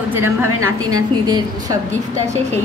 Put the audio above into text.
যেরমভাবে নাতি নাতনিদের সব গিফট আসে সেই।